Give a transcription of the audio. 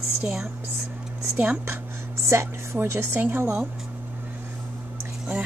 Stamp set for just saying hello. And I